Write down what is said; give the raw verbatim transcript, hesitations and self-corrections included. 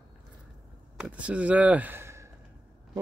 But this is uh,